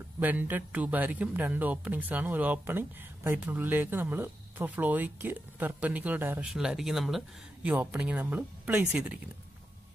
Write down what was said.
Bended tube ആയിരിക്കും. രണ്ട് openings ആണ്. ഒരു ഓപ്പണിംഗ് പൈപ്പിനുള്ളിലേക്ക് നമ്മൾ ഇപ്പോൾ ഫ്ലോയ്ക്ക് പെർപെൻഡിക്കുലർ ഡയറക്ഷനിലായിരിക്കും നമ്മൾ ഈ ഓപ്പണിംഗ് നമ്മൾ പ്ലേസ് ചെയ്തിരിക്കുന്നത്.